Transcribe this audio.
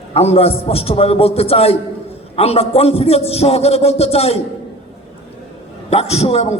আমরা স্পষ্টভাবে বলতে চাই, আমরা কনফিডেন্স সহকারে বলতে চাই, ডাকসু এবং